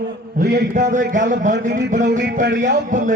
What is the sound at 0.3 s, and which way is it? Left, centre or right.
A man's voice, right.